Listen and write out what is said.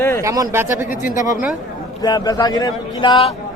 কেমন বেচা বিক্রির চিন্তা ভাবনা? বেচা কিনে কিনা।